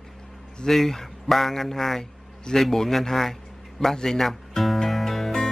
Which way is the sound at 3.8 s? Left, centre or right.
Centre.